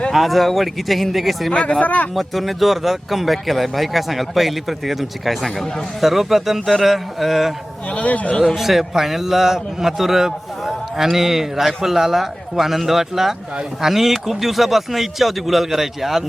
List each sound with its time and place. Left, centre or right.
0.1 s speech: centre
1.5 s speech: left
1.8 s speech: left
2.1 s a man's voice: centre
7.9 s speech: left
8.5 s a man's voice: centre